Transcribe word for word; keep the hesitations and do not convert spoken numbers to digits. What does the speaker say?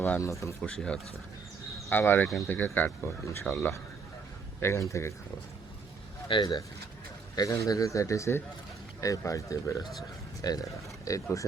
আবার নতুন কুশি হচ্ছে, আবার এখান থেকে কাটবো ইনশাল্লাহ, এখান থেকে খাবো। এই দেখেন, এখান থেকে কেটেছি, এই পাশ দিয়ে বেরোচ্ছে। এই দেখেন, এই কুশি।